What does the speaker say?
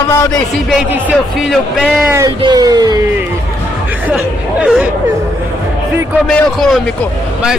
Valdeci Bento e seu filho perde. Ficou meio cômico, mas